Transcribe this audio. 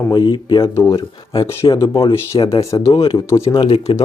Мої 5 доларів. А якщо я добавлю ще 10 доларів, то ціна ліквідації.